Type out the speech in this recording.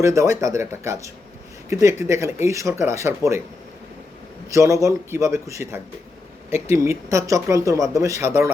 দেওয়াই তাদের একটা কাজ। কিন্তু একটি দেখেন, এই সরকার আসার পরে জনগণ কিভাবে খুশি থাকবে? একটি মিথ্যা চক্রান্তর মাধ্যমে সাধারণ।